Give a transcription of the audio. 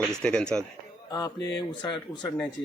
दिसतंय त्यांचा. आपले उसडण्याची.